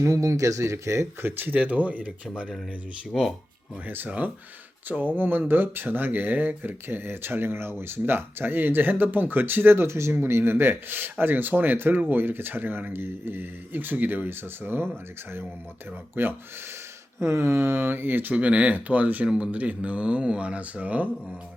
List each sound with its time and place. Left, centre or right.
0.0 s speech: right
1.4 s speech: right
3.1 s speech: centre
3.8 s speech: right
16.2 s speech: right